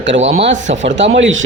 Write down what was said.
કરવામાં સફળતા મળી છે.